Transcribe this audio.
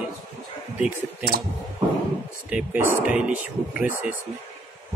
देख सकते हैं आप, इस टाइप का स्टाइलिश फुटरेस्ट है इसमें।